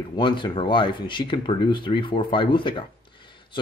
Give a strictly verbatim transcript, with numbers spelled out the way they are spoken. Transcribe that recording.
Once in her life, and she can produce three, four, five ootheca.